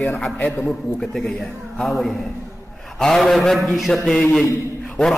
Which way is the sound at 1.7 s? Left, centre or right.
Centre.